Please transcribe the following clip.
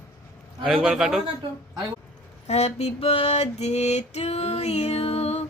আরেকবার কাটো। Happy birthday to you.